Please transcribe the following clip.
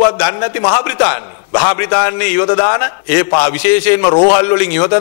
දන්නේ නැති මහා බ්‍රිතාන්‍යයේ. මහා බ්‍රිතාන්‍යයේ ඉවත දාන ඒ විශේෂයෙන්ම රෝහල් වලින් ඉවත.